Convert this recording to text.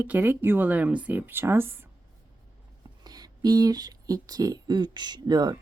Çekerek yuvalarımızı yapacağız. 1, 2, 3, 4,